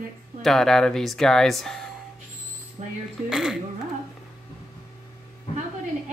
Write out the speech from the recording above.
dud out of these guys. Player two, you're up. How about an